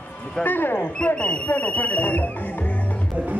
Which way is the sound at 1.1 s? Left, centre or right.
Left.